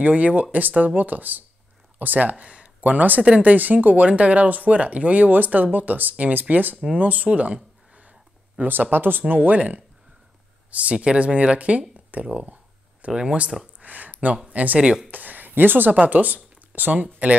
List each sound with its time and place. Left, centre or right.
0.0 s speech: right
2.4 s a sound: right
2.8 s speech: right
3.2 s speech: right
3.5 s speech: right
7.2 s a sound: right
8.6 s speech: right
8.9 s speech: right
9.3 s speech: right
9.6 s speech: right
13.1 s speech: right
13.7 s a sound: right
14.5 s speech: right
16.0 s speech: right